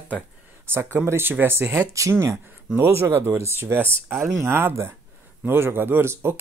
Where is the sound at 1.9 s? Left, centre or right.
Right.